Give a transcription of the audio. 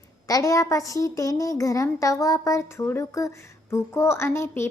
તળ્યા પછી તેને ગરમ તવા પર થોડુંક ભૂકો અને.